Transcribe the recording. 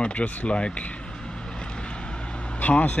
Just like passing.